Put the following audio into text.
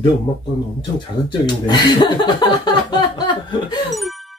우리 엄마 거는 엄청 자극적인데.